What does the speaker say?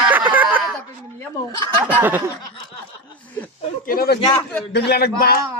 Sa pamilya mo. Bigla nagba.